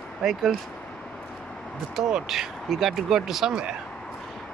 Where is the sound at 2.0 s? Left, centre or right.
Centre.